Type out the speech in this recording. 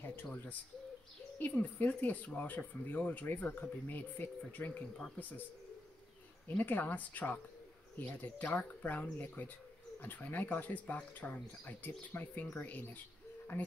Had told us. Even the filthiest water from the old river could be made fit for drinking purposes. In a glass trough he had a dark brown liquid, and when I got his back turned I dipped my finger in it, and it.